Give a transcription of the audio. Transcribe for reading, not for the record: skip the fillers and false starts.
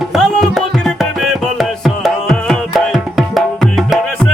লালন ফকির প্রেমে বলে সবাই। করেছে।